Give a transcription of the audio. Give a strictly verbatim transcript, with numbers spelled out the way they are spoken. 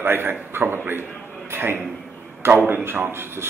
They've had probably ten golden chances to